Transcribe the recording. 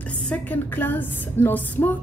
Second class, no smoke.